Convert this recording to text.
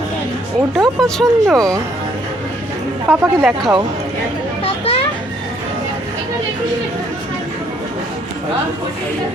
ওটাও পছন্দ। পাপাকে দেখাও। পাপা।